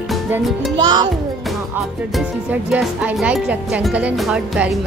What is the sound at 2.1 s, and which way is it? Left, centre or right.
Speech, centre.